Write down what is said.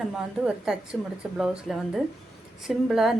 நம்ம வந்து ஒரு தச்சு முடித்த ப்ளவுஸில் வந்து சிம்பிளாக.